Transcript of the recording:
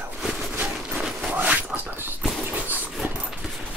I suppose you could anyway.